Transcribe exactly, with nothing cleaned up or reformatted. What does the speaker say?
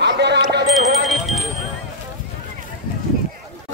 আপনারা আপনাদের।